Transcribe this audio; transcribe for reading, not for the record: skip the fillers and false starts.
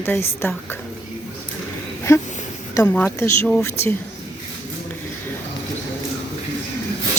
Десь так. Томати жовті.